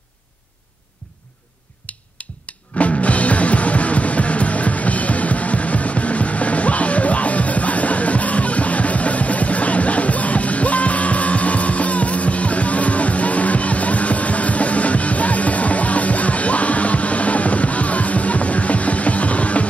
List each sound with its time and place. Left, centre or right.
1.9 s music: left